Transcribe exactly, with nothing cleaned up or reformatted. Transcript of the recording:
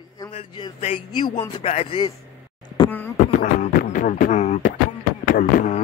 And let's just say you won't survive this.